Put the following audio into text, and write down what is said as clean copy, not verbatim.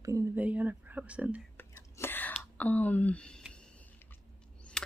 In the video and I forgot it was in there, but yeah.